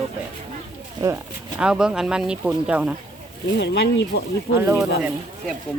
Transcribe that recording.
เออ เอาเบิ้งอันมันญี่ปุ่นเจ้านะ นี่เห็นมันญี่ปุ่น เอาโลหนึ่ง แซ่บกว่า